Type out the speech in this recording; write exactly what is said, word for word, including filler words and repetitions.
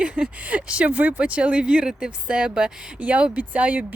Щоб ви почали вірити в себе. Я обіцяю.